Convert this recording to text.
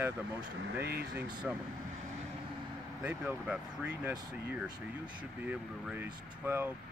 Have the most amazing summer. They build about 3 nests a year, so you should be able to raise 12